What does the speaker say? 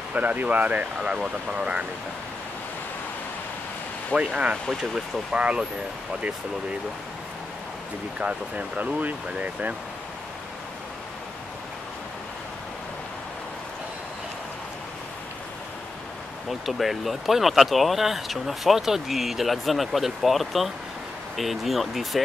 Per arrivare alla ruota panoramica. Poi c'è questo palo che adesso lo vedo, dedicato sempre a lui, vedete? Molto bello. E poi ho notato ora, c'è una foto della zona qua del porto, di